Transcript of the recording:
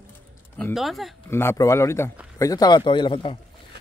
Entonces. Nada, probarlo ahorita. Ahorita estaba, todavía le faltaba.